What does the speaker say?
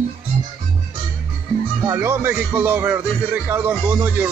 Hello, Mexico lover. This is Ricardo Angulo, your